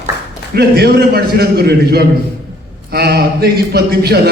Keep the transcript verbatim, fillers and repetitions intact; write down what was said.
ಇಲ್ಲ, ದೇವರೇ ಮಾಡಿಸಿರೋದು ಗುರು ನಿಜವಾಗ್ಲು. ಆ ಹದಿನೈದು ಇಪ್ಪತ್ತು ನಿಮಿಷ.